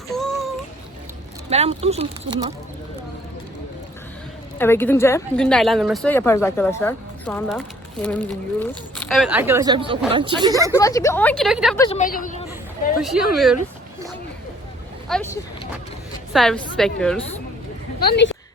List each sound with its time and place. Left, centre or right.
0.1 s child singing: centre
1.5 s speech: centre
4.5 s speech: centre
10.7 s speech: centre
11.8 s a woman's voice: centre
13.0 s speech: centre
15.1 s speech: centre
18.0 s a woman's voice: left